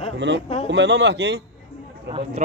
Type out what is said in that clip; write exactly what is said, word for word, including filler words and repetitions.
Como é o nome, Marquinhos?